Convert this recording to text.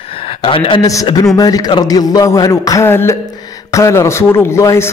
عن أنس بن مالك رضي الله عنه قال: قال رسول الله.